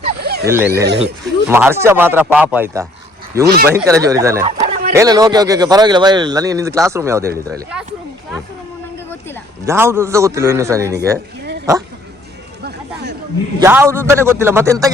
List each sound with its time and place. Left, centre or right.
0.2 s a sound: right
0.4 s speech: centre
3.4 s speech: right
3.7 s speech: centre
4.6 s a sound: right
4.9 s speech: centre
9.6 s speech: centre
12.6 s chatter: right
13.6 s speech: centre